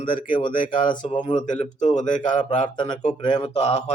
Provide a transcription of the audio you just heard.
అందరికీ ఉదయకాల శుభములు తెలుపుతూ ఉదయకాల ప్రార్థనకు ప్రేమతో.